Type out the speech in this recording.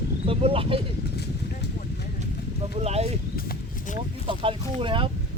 ซามูไร ซามูไร โอ้ที่สองคันคู่เลยครับ